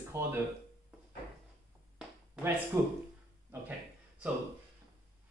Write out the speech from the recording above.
Called the red group. Okay, so.